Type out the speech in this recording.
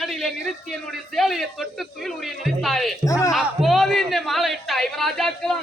மேடையிலே நிறுத்தி என்னுடைய சேலையை தொட்டு துயில் உரிய நினைத்தாரே. அப்போது என்னை மாலையிட்ட ஐவராஜாக்களும்.